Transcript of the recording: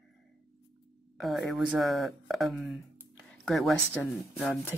It was a Great Western.